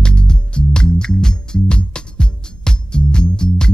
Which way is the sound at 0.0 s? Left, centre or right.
Left.